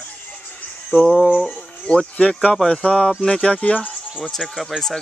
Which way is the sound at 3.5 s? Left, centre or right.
Left.